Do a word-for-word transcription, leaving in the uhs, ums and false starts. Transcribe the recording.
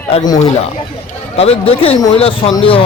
এক মহিলা। তাদের দেখেই মহিলার সন্দেহ।